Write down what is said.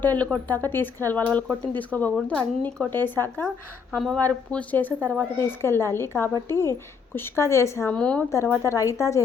కొట్టాక తీసుకెళ్ళాలి. వాళ్ళు కొట్టిన తీసుకోపోకూడదు. అన్నీ కొట్టేశాక అమ్మవారి పూజ చేసి తర్వాత తీసుకెళ్ళాలి. కాబట్టి కుష్కా చేసాము, తర్వాత రైతా.